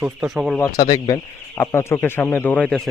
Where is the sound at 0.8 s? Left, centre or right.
Left.